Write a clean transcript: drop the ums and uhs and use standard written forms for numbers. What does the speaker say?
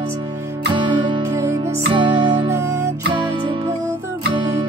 Out came the sun and dried up all the rain.